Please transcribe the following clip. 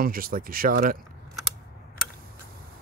Just like you shot it.